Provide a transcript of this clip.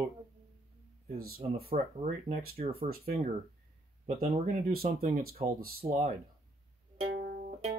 Is on the fret right next to your first finger, but then we're going to do something that's called a slide.